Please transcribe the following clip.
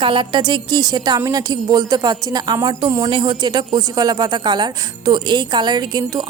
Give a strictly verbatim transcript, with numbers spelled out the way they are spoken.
কালারটা যে কি সেটা আমি না ঠিক বলতে পারছি না, আমার তো মনে হচ্ছে এটা কচি কলা পাতা কালার। তো এই কালারের কিন্তু।